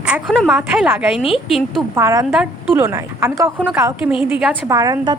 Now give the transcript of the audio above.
এখনও মাথায় লাগাইনি, কিন্তু বারান্দার তুলনায় আমি কখনো কাউকে মেহেদি গাছ বারান্দা।